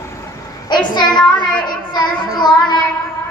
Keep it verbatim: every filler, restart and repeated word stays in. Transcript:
It's an honor itself to honor.